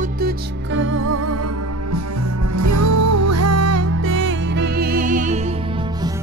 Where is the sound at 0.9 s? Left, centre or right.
Right.